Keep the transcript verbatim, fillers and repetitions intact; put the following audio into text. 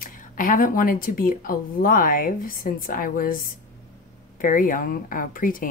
I haven't wanted to be alive since I was very young, uh, preteen.